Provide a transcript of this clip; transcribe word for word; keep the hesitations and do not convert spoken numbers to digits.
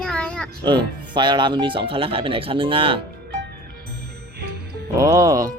เออ fire alarm มันมีสองคันแล้วหายไปไหนคันนึงอ่ะ โอ้